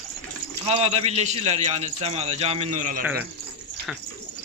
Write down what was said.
Havada birleşirler yani semada, caminin oralarda. Evet.